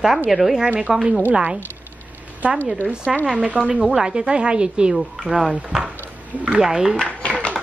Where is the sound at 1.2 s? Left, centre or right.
Right.